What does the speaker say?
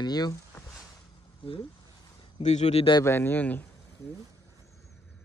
हानियो, दुईचोटि dive हानियो नि।